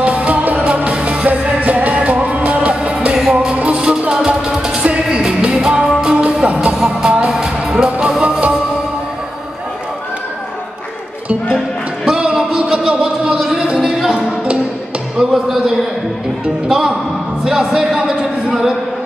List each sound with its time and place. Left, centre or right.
0.0 s music: right
6.7 s music: centre
8.2 s music: right
12.1 s a sound: centre
14.1 s music: right
16.6 s a sound: centre